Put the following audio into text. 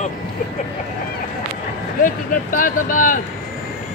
This is the Pasabag.